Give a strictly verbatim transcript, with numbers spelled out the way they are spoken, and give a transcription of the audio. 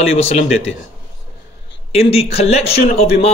अलैहि वसल्लम देते हैं। In the collection of Imam.